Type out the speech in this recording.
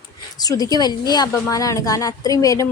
ശ്രുതിക്ക് വലിയ അപമാനമാണ്. കാരണം അത്രയും പേരുടെ.